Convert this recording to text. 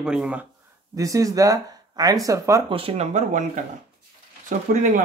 போறீங்கம்மா. This is the answer for question number 1 Kanna. So புரியுதுங்களா?